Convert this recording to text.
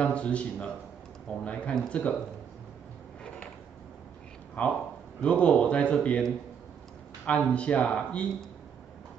样执行了。我们来看这个。好，如果我在这边按下1。